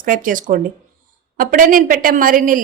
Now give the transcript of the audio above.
Subscribe చేసుకోండి. అప్పుడే నేను పెట్టే మరిన్ని.